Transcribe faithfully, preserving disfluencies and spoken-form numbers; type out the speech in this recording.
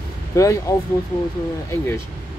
Vielleicht auf so, so, so Englisch.